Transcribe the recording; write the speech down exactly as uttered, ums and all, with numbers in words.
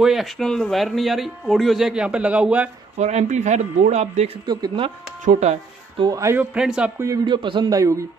कोई external wire नहीं आ रही, ऑडियो जैक यहाँ पे लगा हुआ है और एम्पलीफायर बोर्ड आप देख सकते हो कितना छोटा है। तो I hope friends आपको ये वीडियो पसंद आई होगी।